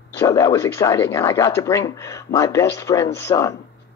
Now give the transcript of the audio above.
So that was exciting. And I got to bring my best friend's son.